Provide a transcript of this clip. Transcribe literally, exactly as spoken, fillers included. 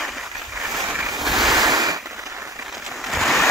(no speech)